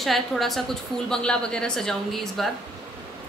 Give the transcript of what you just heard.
शायद थोड़ा सा कुछ फूल बंगला वगैरह सजाऊंगी इस बार।